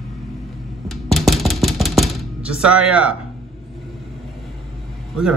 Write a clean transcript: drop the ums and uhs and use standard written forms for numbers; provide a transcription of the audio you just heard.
Josiah, we got